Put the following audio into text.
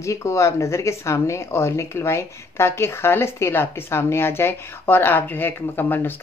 जी को आप नज़र के सामने ऑयल निकलवाएं ताकि खालिस तेल आपके सामने आ जाए और आप जो है मुकम्मल नुस्खा।